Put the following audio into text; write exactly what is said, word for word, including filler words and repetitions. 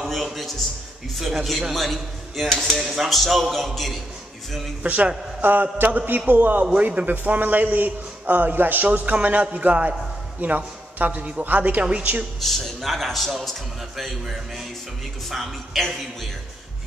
Real bitches. You feel me? Get money. You know what I'm saying? Because I'm sure gonna get it. You feel me? For sure. Uh, tell the people uh, where you've been performing lately. Uh, you got shows coming up. You got, you know, talk to people. How they can reach you. Shit, man, I got shows coming up everywhere, man. You feel me? You can find me everywhere. You